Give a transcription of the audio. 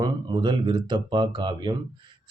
முதல் விருத்தப்பா காவியம்.